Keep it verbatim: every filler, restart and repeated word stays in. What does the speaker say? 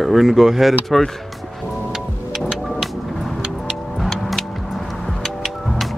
We're gonna go ahead and torque.